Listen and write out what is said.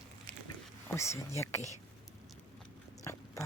Ось він який. Опа.